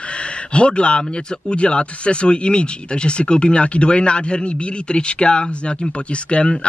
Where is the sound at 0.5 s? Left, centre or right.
Left.